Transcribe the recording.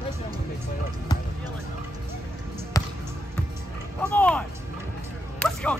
Come on! Let's go,